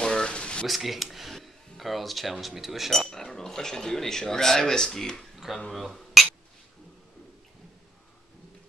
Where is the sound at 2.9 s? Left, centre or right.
Centre.